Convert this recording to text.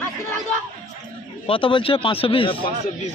কত বলছে? 520। 520।